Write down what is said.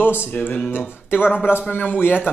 Doce? Quer ver não. Tem agora um abraço pra minha mulher.